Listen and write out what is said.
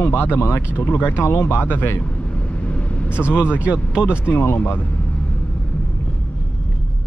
Lombada, mano. Aqui todo lugar tem uma lombada, velho. Essas ruas aqui, ó, todas têm uma lombada.